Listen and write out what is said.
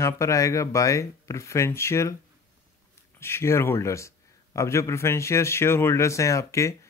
यहाँ पर आएगा bye preferential share holders. अब जो preferential share holders हैं आपके,